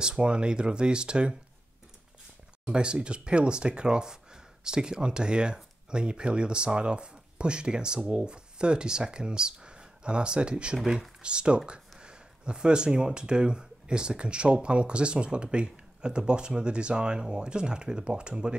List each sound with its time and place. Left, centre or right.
0.0 s speech: centre
2.6 s speech: centre